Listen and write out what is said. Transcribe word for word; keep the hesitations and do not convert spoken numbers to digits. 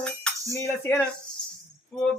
నీలసేన ఓ.